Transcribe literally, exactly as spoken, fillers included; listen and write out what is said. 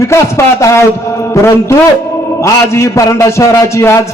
विकास पाहत आहोत, परंतु आज ही परांडा शहराची आज.